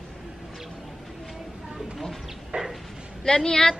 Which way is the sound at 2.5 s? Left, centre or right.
Right.